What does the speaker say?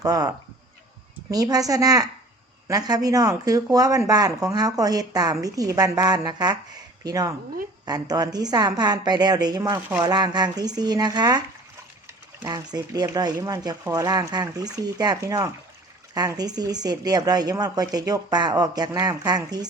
ก็ มีภาชนะ นะคะ พี่น้องคือครัวบ้านๆของเฮาก็เฮ็ดตามวิธีบ้านๆนะคะ พี่น้องขั้นตอนที่3ผ่านไปแล้วเดี๋ยวยายม่อนขอล้างครั้งที่4นะคะ ล้างเสร็จเรียบร้อยยายม่อนจะขอล้างครั้งที่4จ้าพี่น้อง ครั้งที่4เสร็จเรียบร้อยยายม่อนก็จะยกปลาออกจากน้ำครั้งที่